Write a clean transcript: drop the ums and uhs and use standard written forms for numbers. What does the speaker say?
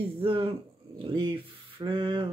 Les fleurs.